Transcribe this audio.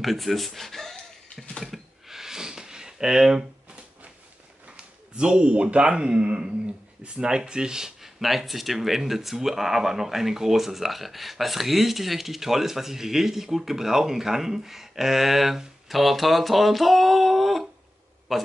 Mumpitz ist. So, dann, es neigt sich dem Ende zu, aber noch eine große Sache. Was richtig, richtig toll ist, was ich richtig gut gebrauchen kann. Ta, ta, ta, ta. Was